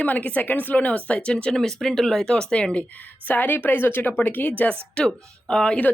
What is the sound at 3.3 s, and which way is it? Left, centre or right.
Speech, left.